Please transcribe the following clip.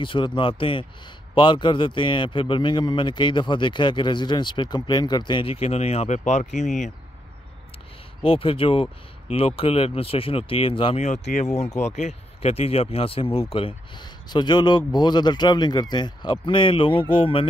की सूरत में आते हैं, पार्क कर देते हैं। फिर बर्मिंघम में मैंने कई दफ़ा देखा है कि रेजिडेंट्स पे कंप्लेन करते हैं जी कि इन्होंने यहाँ पे पार्क की हुई है। वो फिर जो लोकल एडमिनिस्ट्रेशन होती है, इंतज़ामिया होती है, वो उनको आके कहती है जी आप यहाँ से मूव करें। सो जो लोग बहुत ज़्यादा ट्रैवलिंग करते हैं, अपने लोगों को मैंने।